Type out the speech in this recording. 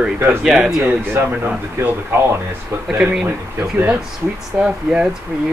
Because the Indians summoned them to kill the colonists, but then it went and killed them. If you like sweet stuff, yeah, it's for you.